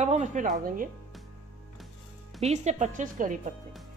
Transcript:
अब हम इसमें डाल देंगे 20 से 25 करी पत्ते।